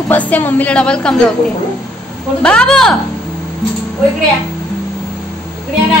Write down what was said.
बसते, मम्मीला डबल काम लावते. बाबा. इकडे या. इकडे या ना.